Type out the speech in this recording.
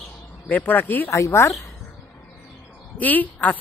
¿Ves por aquí? Hay bar. Y